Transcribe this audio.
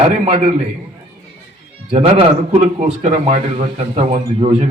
ಯಾರೇ ಮಾಡಿರಲಿ, ಜನರ ಅನುಕೂಲಕ್ಕೋಸ್ಕರ ಮಾಡಿರ್ತಕ್ಕಂಥ ಒಂದು ಯೋಜನೆ.